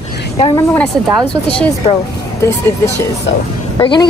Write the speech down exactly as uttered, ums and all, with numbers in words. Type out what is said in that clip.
Y'all remember when I said Dallas was the shiz? Bro, this is the shiz. So we're gonna